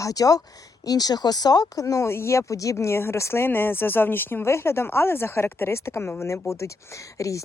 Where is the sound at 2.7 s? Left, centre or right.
Left.